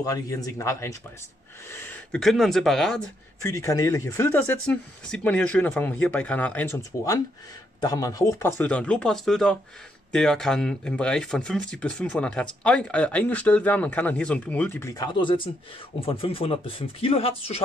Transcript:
Radio hier ein Signal einspeist. Wir können dann separat für die Kanäle hier Filter setzen. Das sieht man hier schön, dann fangen wir hier bei Kanal 1 und 2 an. Da haben wir einen Hochpassfilter und Lowpassfilter. Der kann im Bereich von 50 bis 500 Hertz eingestellt werden. Man kann dann hier so einen Multiplikator setzen, um von 500 bis 5 Kilohertz zu